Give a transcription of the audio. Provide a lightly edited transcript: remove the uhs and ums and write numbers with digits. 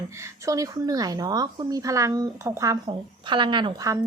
ช่วงนี้คุณเหนื่อยเนาะคุณมีพลังของพลังงานของความ